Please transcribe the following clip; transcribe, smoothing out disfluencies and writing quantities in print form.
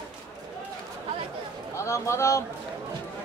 বাদাম বাদাম।